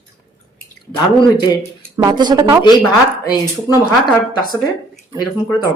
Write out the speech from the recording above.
দারুণ হয়েছে। ভাতের সাথে খাও। এই ভাত, এই শুকনো ভাত আর তার সাথে এরকম করে।